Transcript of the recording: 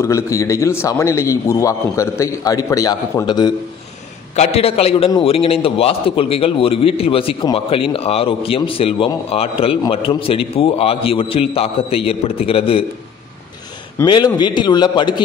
கூறுகளுக்கு இடையில் சமநிலையை உருவாக்கும் கருத்தை அடிப்படையாக கொண்டது. கட்டிடக்கலையுடன் ஒருங்கிணைந்த வாஸ்து கொள்கைகள் ஒரு வீட்டில் வசிக்கும் மக்களின் ஆரோக்கியம், செல்வம், ஆற்றல் மற்றும் செழிப்பு ஆகியவற்றில் தாக்கத்தை ஏற்படுத்துகிறது. மேலும் வீட்டில் உள்ள படுக்கை